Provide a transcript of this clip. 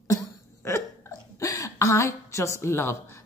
I just love